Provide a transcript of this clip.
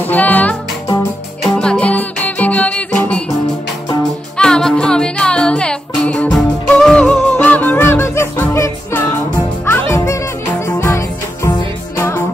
Yeah, it's my little baby girl is indeed. I'm a coming out of left field. Ooh, I'm a rebel just for kicks now. I've been feeling it since 1966 now.